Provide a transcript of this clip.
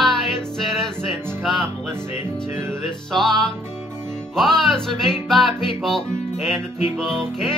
And citizens, come listen to this song. Laws are made by people, and the people can.